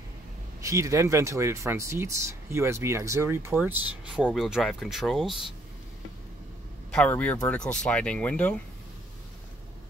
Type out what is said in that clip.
Heated and ventilated front seats, USB and auxiliary ports, four-wheel drive controls, power rear vertical sliding window.